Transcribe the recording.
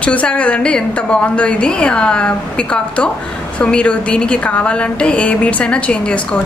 చూసారు కదండి ఎంత బాగుందో ఇది పికాక్తో. సో మీరు దీనికి కావాలంటే ఏ బీడ్స్ అయినా చేంజ్ చేసుకోవచ్చు.